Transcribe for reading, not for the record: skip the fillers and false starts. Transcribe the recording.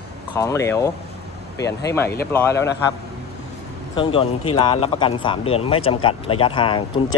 ของเหลวเปลี่ยนให้ใหม่เรียบร้อยแล้วนะครับ เครื่องยนต์ที่ร้านรับประกัน 3 เดือนไม่จำกัดระยะทางกุญแจ